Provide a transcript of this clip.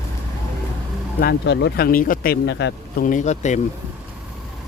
ลานจอดรถทางนี้ก็เต็มนะครับ ตรงนี้ก็เต็ม